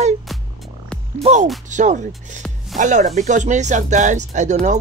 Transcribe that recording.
Boat, sorry. Allora, because me sometimes I don't know.